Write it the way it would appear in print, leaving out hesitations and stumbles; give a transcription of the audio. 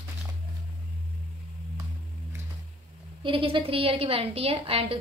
ये देखिए इसमें 3 ईयर की वारंटी है एंड।